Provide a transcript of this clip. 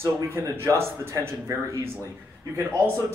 So we can adjust the tension very easily. You can also